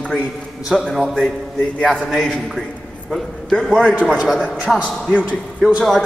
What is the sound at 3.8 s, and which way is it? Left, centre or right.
Speech, centre.